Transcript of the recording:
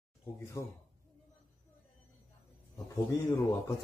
거기서 법인으로 아파트.